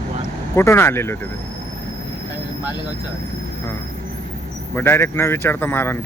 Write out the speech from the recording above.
कुठून आलेले होते ते? काय मालेगावच्या. हां, मग डायरेक्ट न विचारता मारहाण.